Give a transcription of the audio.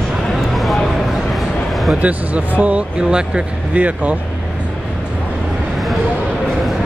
But this is a full electric vehicle.